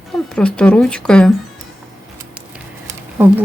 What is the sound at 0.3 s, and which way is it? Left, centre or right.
Speech, centre.